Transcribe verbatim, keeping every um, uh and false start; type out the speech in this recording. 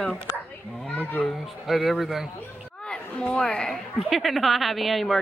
Oh my goodness, I had everything. Not more. You're not having any more.